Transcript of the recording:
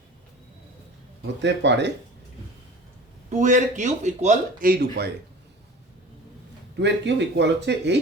হতে পারে 2 এর কিউব ইকুয়াল 8 উপায়ে। 2 এর কিউব ইকুয়াল হচ্ছে 8।